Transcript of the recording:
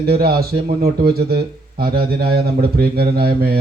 ഇതിന്റെ ഒരു ആശയം മുന്നോട്ട് വെച്ചത് ആരാധ്യനായ നമ്മുടെ പ്രിയങ്കരനായ മേയർ.